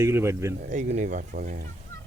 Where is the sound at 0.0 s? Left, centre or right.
Centre.